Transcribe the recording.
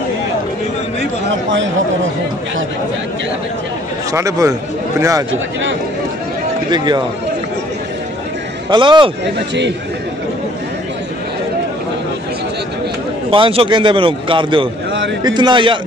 550 ਚ कितने गया? हेलो, 500 कहते मैनू कर दियो इतना यार।